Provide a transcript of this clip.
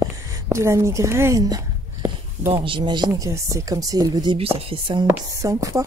De la migraine. Bon, j'imagine que c'est comme c'est le début, ça fait 5 fois.